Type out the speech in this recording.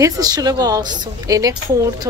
Esse estilo eu gosto. Ele é curto.